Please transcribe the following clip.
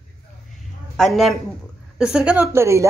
Annem ısırgan otlarıyla.